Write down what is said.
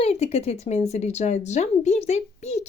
Dikkat etmenizi rica edeceğim. Bir de bir